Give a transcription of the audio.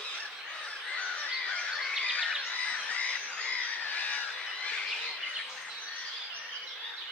(no speech)